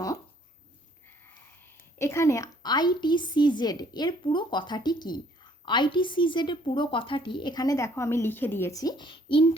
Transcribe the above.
এখানে ITCZ এর পুরো কথাটি কি? ITCZ এর পুরো কথাটি এখানে দেখো আমি লিখে দিয়েছি,